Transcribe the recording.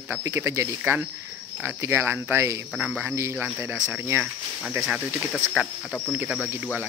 Tapi kita jadikan 3 lantai, penambahan di lantai dasarnya. Lantai satu itu kita sekat ataupun kita bagi dua lagi.